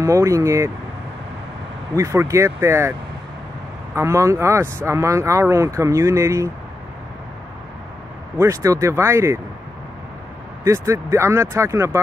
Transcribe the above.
Promoting it, we forget that among us, among our own community, we're still divided. I'm not talking about